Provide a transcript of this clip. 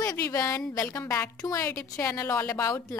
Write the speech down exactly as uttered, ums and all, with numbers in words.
Everyone, welcome back to my YouTube channel All About.